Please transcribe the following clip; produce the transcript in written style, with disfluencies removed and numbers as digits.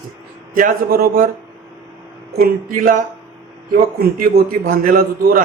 त्याचबरोबर खुंटीला किंवा खुंटीभोवती बांधलेला जो दोर.